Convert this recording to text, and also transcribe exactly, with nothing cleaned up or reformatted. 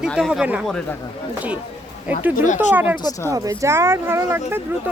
দিতে হবে না। পরে টাকা। জি, একটু দ্রুত অর্ডার করতে হবে, যার ভালো লাগবে দ্রুত।